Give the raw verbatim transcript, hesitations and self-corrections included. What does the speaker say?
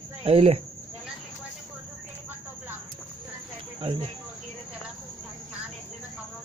आईले. आईले.